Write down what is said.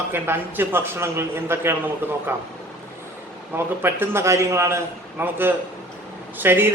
ഒഴിവാക്കേണ്ട 5 ഭക്ഷണങ്ങൾ എന്തൊക്കെയാണെന്ന് നമുക്ക് നോക്കാം. നമുക്ക് പറ്റുന്ന കാര്യങ്ങളാണ്. നമുക്ക് ശരീര